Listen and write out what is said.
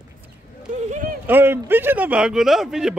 और पीछे ना भागो ना, पीछे।